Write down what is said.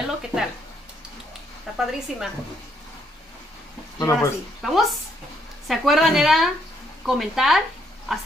¿Qué tal? Está padrísima. Y ahora Bueno, pues. Sí, vamos. ¿Se acuerdan? Era comentar.